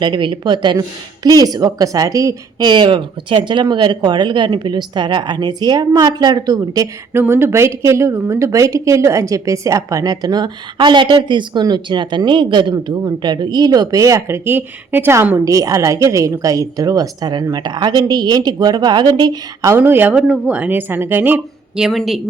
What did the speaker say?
వెళ్ళిపోతాను, ప్లీజ్ ఒక్కసారి చెంచలమ్మ గారి కోడలు గారిని పిలుస్తారా అనేసి మాట్లాడుతూ ఉంటే, నువ్వు ముందు బయటికి వెళ్ళు, నువ్వు ముందు బయటికి వెళ్ళు అని చెప్పేసి ఆ పని అతను ఆ లెటర్ తీసుకొని వచ్చిన అతన్ని గదుముతూ ఉంటాడు. ఈలోపే అక్కడికి చాముండి అలాగే రేణుక ఇద్దరు వస్తారనమాట. ఆగండి, ఏంటి గొడవ, ఆగండి, అవును ఎవరు నువ్వు అనేసి అనగానే, ఏమండి?